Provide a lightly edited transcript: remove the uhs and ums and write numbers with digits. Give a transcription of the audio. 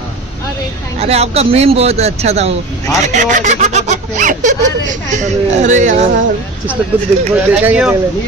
अरे आपका मीम बहुत अच्छा था वो। आपके वजह से तो देखते हैं। अरे यार। इसमें कुछ देखा ही पहले।